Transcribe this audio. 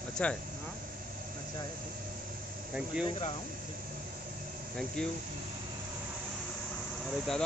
अच्छा है। हाँ, अच्छा है, ठीक। Thank you. देख रहा हूँ। Thank you. और এই দাদা।